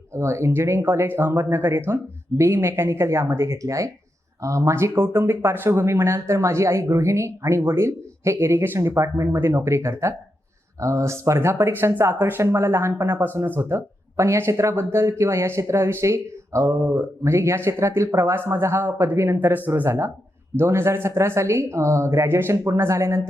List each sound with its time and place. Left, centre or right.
0.1 s speech: right